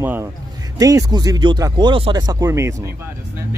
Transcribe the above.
Mano. Tem exclusivo de outra cor ou só dessa cor mesmo? Tem vários, né?